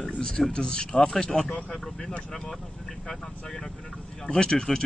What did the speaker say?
Das ist Strafrecht. Das ist gar kein Problem, dann schreiben wir Ordnungswidrigkeitenanzeige, dann können Sie sich Richtig, richtig.